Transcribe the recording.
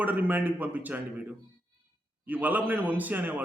కూడా రిమాండ్కి పంపించాడండి వీడు. ఈ వల్లభనేని వంశీ అనేవాడు.